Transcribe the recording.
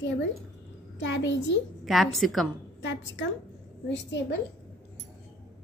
Table, cabbage, capsicum. Capsicum, vegetable.